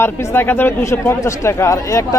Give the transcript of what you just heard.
Per piece রাখা যাবে 250 টাকা। আর একটা।